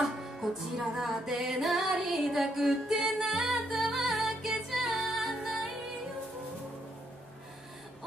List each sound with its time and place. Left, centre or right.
0.0 s music: centre